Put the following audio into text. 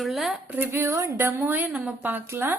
உள்ள ரிவ்யூ டெமோயும் நம்ம பார்க்கலாம்.